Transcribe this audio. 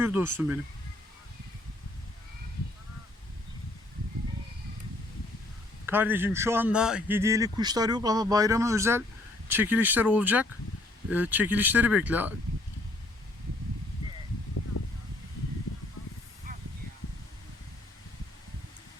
Buyur dostum benim. Kardeşim şu anda hediyeli kuşlar yok ama bayrama özel çekilişler olacak. Çekilişleri bekle.